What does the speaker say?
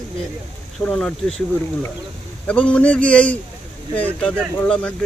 যে শরণার্থী শিবিরগুলো, এবং উনি গিয়েই তাদের পার্লামেন্টে।